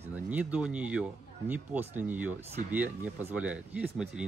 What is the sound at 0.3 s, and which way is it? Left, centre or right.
A man's voice, centre.